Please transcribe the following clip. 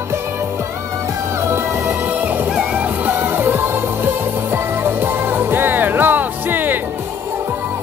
갤럭시.